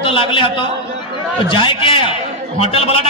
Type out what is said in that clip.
तो लागले हतो, तो जाए के होटल वाला।